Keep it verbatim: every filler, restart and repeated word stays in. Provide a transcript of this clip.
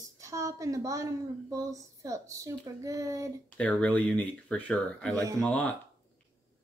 Top and the bottom both felt super good. They're really unique for sure. I like them a lot.